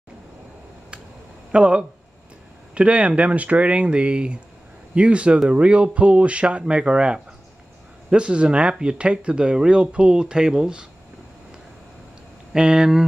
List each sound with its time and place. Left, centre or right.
1.5 s speech: right
12.5 s speech: centre